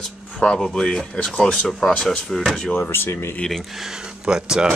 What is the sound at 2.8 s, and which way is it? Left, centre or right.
Speech, left.